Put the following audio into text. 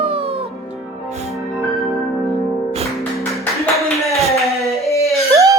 Viva Mille!